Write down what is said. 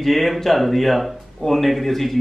جیب جھلدی آ، اونے کو دی اسیں۔